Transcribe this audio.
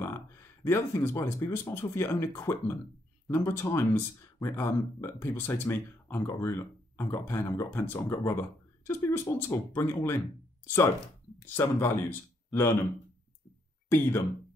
That. The other thing as well is be responsible for your own equipment. A number of times people say to me, I've got a ruler, I've got a pen, I've got a pencil, I've got rubber. Just be responsible, bring it all in. So, 7 values, learn them, be them.